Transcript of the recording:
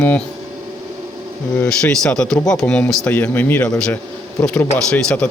60 труба, по-моєму, стає. Ми міряли вже. Профтруба 60.